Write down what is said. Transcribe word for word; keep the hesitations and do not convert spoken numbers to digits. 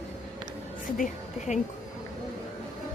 Сиди тихенько.